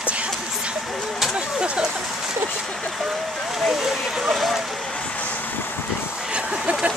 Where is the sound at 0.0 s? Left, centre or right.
Right.